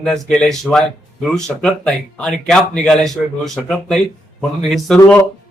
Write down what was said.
केल्याशिवाय मिळू शकत नाही आणि कॅप निघाल्याशिवाय मिळू शकत नाही. म्हणून हे सर्व.